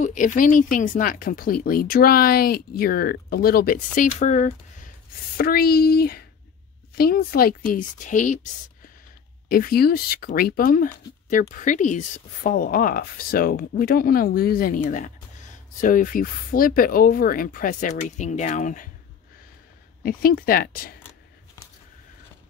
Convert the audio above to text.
If anything's not completely dry, you're a little bit safer. Three, things like these tapes, if you scrape them, their pretties fall off. So we don't want to lose any of that. So if you flip it over and press everything down, I think that